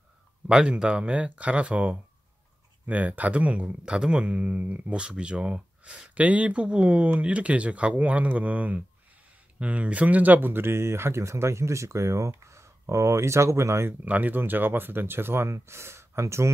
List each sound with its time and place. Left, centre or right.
0.5 s speech: centre; by 13.8 s right
14.0 s speech: right